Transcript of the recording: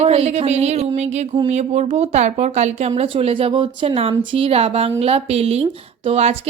এখান থেকে বেরিয়ে রুমে গিয়ে ঘুমিয়ে পড়বো। তারপর কালকে আমরা চলে যাব হচ্ছে নামচি, রাবাংলা, পেলিং। তো আজকে